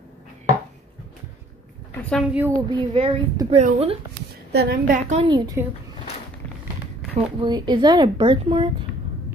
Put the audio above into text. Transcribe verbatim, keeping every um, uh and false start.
Some of you will be very thrilled that I'm back on YouTube. Hopefully, is that a birthmark?